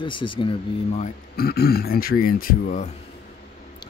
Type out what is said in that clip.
This is going to be my entry into a